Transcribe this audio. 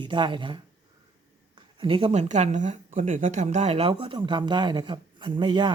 ได้นะ อันนี้ก็เหมือนกันนะฮะคนอื่นก็ทำได้เราก็ต้องทำได้นะครับ มันไม่ยาก